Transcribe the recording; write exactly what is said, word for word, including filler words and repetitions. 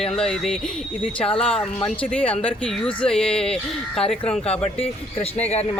ఇది ఇది చాలా మంచిది, అందరికీ యూజ్ అయ్యే కార్యక్రమం కాబట్టి కృష్ణయ్య గారిని.